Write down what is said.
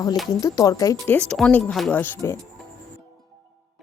তাহলে কিন্তু তরকারির টেস্ট অনেক ভালো আসবে।